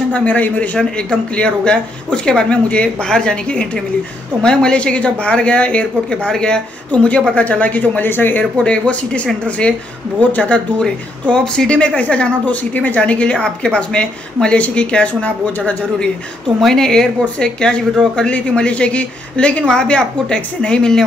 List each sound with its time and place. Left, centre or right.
0.1 s a woman's voice: left
0.7 s a woman's voice: centre; by 8.5 s left
8.6 s a woman's voice: left
11.2 s a woman's voice: centre
16.5 s a woman's voice: centre